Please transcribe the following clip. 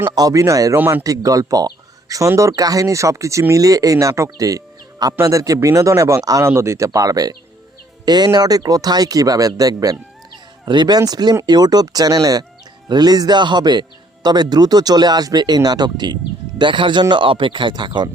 অভিনয়, রোমান্টিক গল্প, সুন্দর কাহিনী সব কিছু মিলিয়ে এই নাটকটি আপনাদেরকে বিনোদন এবং আনন্দ দিতে পারবে। এই নাটকটি কোথায় কিভাবে দেখবেন? রিভেঞ্জ ফিল্ম ইউটিউব চ্যানেলে রিলিজ দেওয়া হবে, তবে দ্রুত চলে আসবে এই নাটকটি। দেখার জন্য অপেক্ষায় থাকুন।